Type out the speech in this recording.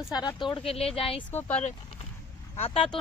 सारा तोड़ के ले जाए इसको, पर आता तो।